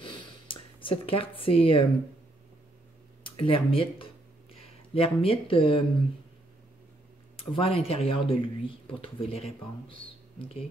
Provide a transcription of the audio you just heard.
Cette carte, c'est l'ermite. L'ermite va à l'intérieur de lui pour trouver les réponses. Okay?